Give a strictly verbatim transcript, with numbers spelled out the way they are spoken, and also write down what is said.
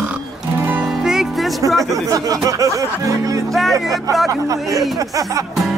Fix this broken things, better broken wings.